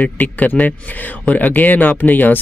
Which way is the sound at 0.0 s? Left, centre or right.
Left.